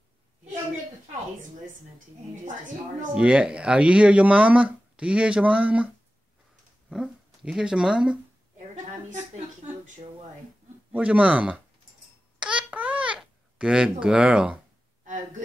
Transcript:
He'll get to talking. He's listening to you just as hard as Yeah, you hear your mama? Do you hear your mama? Huh? You hear your mama? Every time you speak, he looks your way. Where's your mama? Good girl. Oh, good.